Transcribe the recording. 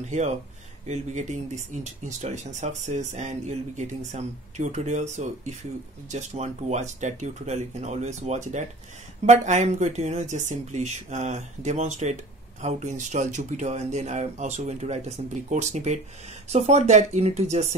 Here you'll be getting this installation success, and you'll be getting some tutorial. So if you just want to watch that tutorial, you can always watch that. But I am going to just simply demonstrate how to install Jupyter, and then I'm also going to write a simple code snippet. So for that, you need to just